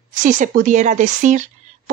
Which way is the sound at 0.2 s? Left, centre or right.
Right.